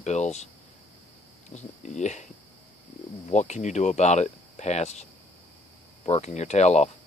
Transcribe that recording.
Bills. What can you do about it past working your tail off?